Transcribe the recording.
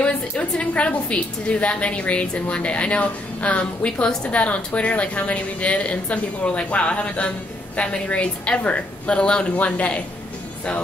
It was an incredible feat to do that many raids in one day. I know we posted that on Twitter, like how many we did, and some people were like, wow, I haven't done that many raids ever, let alone in one day. So.